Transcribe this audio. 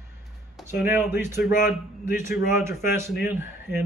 So now these two rods are fastened in, and